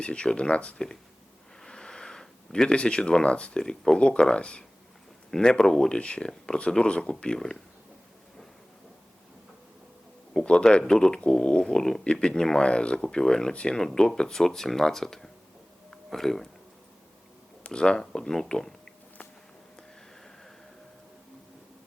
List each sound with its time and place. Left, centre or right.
0.0 s speech: centre
1.6 s speech: centre
10.4 s speech: centre
12.0 s speech: left
15.9 s a sound: centre
17.6 s speech: centre